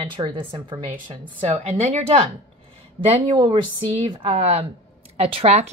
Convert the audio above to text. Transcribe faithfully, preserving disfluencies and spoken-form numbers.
Enter this information. So, and then you're done. Then you will receive um, a tracking.